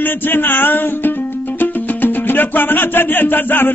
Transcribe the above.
Tẽngã n be koamã t'a be t'a zabr.